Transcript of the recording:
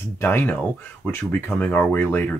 Dino, which will be coming our way later.